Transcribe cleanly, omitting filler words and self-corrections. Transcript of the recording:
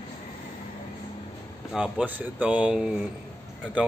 Tapos itong